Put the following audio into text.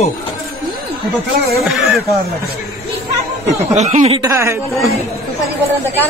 तो अच्छा लग रहा है, बेकार लग रहा है। मीठा है।